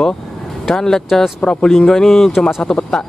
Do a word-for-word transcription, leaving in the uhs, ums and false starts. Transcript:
Dan Leces Probolinggo ini cuma satu petak.